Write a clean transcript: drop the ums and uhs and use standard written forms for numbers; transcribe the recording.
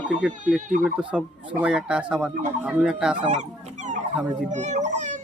Cricket টিমের তো সবাই একটা আশাবাদী, আমিও একটা আশাবাদী আমি জিতবো।